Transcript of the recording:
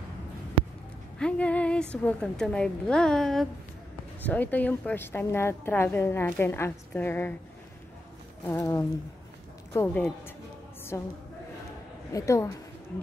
Hi guys! Welcome to my vlog! So, ito yung first time na travel natin after COVID. So, ito.